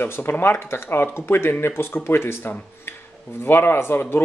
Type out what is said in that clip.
В супермаркетах, а от купити не поскупитись там в два рази.